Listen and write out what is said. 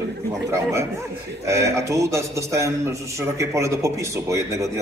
Mam traumę. A tu dostałem szerokie pole do popisu, bo jednego dnia